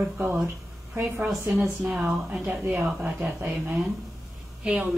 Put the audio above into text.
Of God, pray for us sinners now and at the hour of our death. Amen. Hail